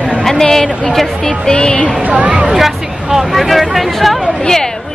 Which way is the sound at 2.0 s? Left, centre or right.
Right.